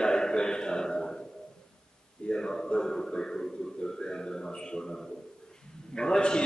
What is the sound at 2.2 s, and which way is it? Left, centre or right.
A man's voice, centre.